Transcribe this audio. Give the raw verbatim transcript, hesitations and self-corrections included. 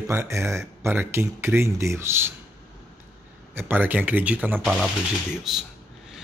É para quem crê em Deus. É para quem acredita na palavra de Deus.